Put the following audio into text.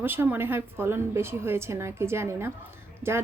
অবশ্য মনে হয় ফলন বেশি হয়েছে নাকি জানি না, যার।